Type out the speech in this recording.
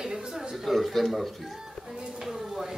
Questo è lo stemma austriaco. Prendi tu quello che vuoi.